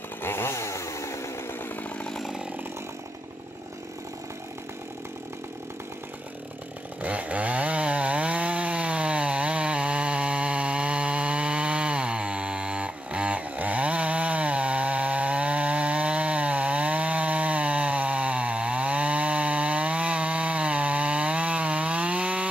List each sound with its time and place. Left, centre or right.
0.2 s chainsaw: left
7.0 s chainsaw: right